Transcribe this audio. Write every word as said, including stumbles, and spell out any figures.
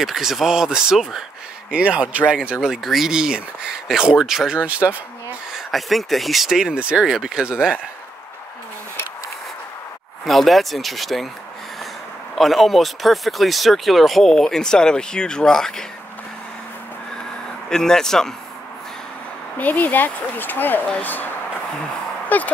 Because of all the silver. And you know how dragons are really greedy and they hoard treasure and stuff? Yeah. I think that he stayed in this area because of that. Yeah. Now that's interesting. An almost perfectly circular hole inside of a huge rock. Isn't that something? Maybe that's where his toilet was. His